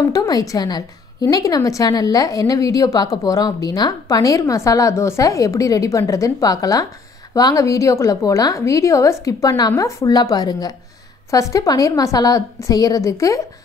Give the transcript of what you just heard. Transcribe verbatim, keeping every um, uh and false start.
Welcome to my channel. இன்றைக்கி நம்ம சேனலில் என்ன வீடியோ பார்க்க போகிறோம் அப்படின்னா பன்னீர் மசாலா தோசை எப்படி ரெடி பண்ணுறதுன்னு பார்க்கலாம். வாங்க வீடியோக்குள்ளே போகலாம். வீடியோவை ஸ்கிப் பண்ணாமல் ஃபுல்லாக பாருங்கள். ஃபஸ்ட்டு பன்னீர் மசாலா செய்கிறதுக்கு